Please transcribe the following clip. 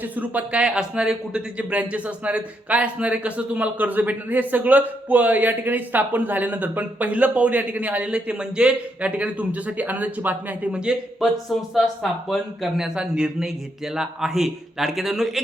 स्वरूपात काय असणार आहे, कुठे त्याचे ब्रँचेस असणार आहेत, काय असणार आहे, कसं तुम्हाला कर्ज भेटणार, हे सगळं या ठिकाणी स्थापन झाल्यानंतर. पण पहिलं पाऊल या ठिकाणी आलेलं आहे ते म्हणजे या ठिकाणी तुमच्यासाठी आनंदाची बातमी आहे, ते म्हणजे पतसंस्था स्थापन करण्याचा निर्णय घेतलेला आहे. लाडक्या.